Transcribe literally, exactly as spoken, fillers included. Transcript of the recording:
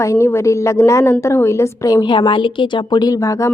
वाहिनीवरील लग्नानंतर होईलच प्रेम ह्या मालिकेच्या पुढील भागामध्ये.